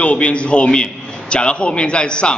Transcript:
右边是后面，甲的后面在上。